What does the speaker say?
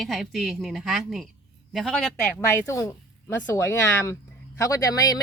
ค่ะ FC นี่นะคะ นี่ เดี๋ยวเขาก็จะแตกใบซึ่งมาสวยงามเขาก็จะไม่